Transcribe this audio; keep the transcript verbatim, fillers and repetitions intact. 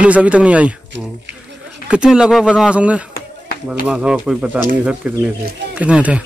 Police अभी तक नहीं आई। कितने लगभग बदमाश होंगे? बदमाशों का कोई पता नहीं सर कितने थे। कितने थे?